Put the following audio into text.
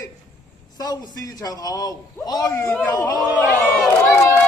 收視長虹，開源又開。